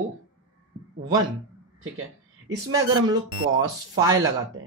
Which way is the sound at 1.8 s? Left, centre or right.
Right.